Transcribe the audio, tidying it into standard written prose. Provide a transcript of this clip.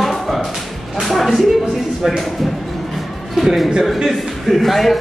Apa? Apa di sini posisi sebagai apa? Cleaning service. Saya.